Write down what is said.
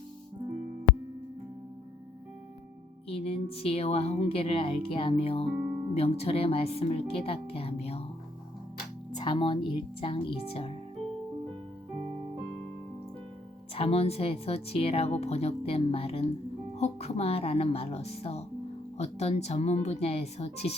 이는 지혜와 훈계를 알게 하며 명철의 말씀을 깨닫게 하며. 잠언 1장 2절. 잠언서에서 지혜라고 번역된 말은 호크마라는 말로서 어떤 전문 분야에서 지식